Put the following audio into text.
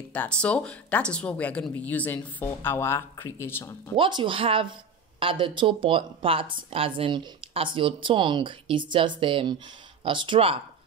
That. So that is what we are going to be using for our creation. What you have at the top part, as your tongue, is just a strap.